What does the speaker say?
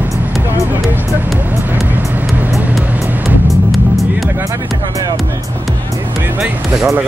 ये लगाना भी सिखाना है आपने फरीद भाई। लगाओ लगाओ।